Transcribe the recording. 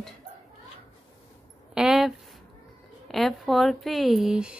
F, F for fish.